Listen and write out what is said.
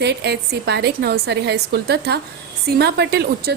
Sheth HC Parekh Navsari high school તથા સીમા પટેલ ઉચ્ચ.